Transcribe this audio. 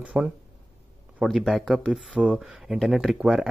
Phone for the backup if internet require.